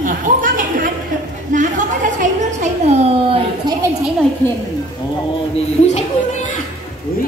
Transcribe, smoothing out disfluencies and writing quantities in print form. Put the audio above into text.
ผู้เข้าแข่งขันนะเขาก็จะใช้เลือกใช้เนยใช้เนยเค็ม โอ้นี่ อุ้ยใช้มือเลยอ่ะ เฮ้ย